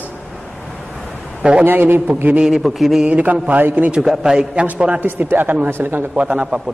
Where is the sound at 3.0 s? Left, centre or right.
Right.